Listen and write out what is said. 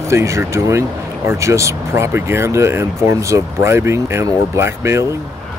Things you're doing are just propaganda and forms of bribing and or blackmailing?